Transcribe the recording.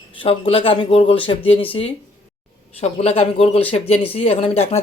সবগুলাকে আমি গোল গোল শেপ দিয়ে নিছি। সবগুলাকে আমি গোল গোল শেপ দিয়ে নিছি। এখন আমি ঢাকনা।